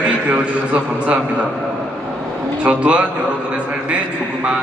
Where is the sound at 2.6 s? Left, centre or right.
Right.